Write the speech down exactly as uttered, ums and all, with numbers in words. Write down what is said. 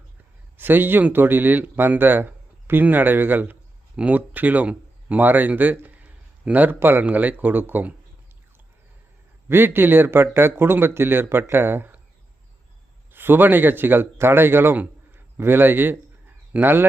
செய்யும் தொழிலில் வந்த பின்னடைவுகள் முற்றிலும் மறைந்து நற்பலன்களை கொடுக்கும். வீட்டில் ஏற்பட்ட, குடும்பத்தில் ஏற்பட்ட சுப நிகழ்ச்சிகள் தடைகளும் விலகி நல்ல.